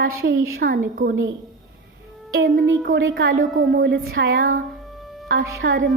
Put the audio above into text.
আসে ঈশান কোণে। এমনি করে কালো কোমল ছায়া আষাঢ়।